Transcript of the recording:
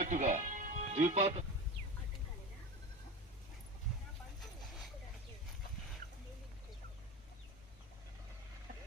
ద్వీపాత.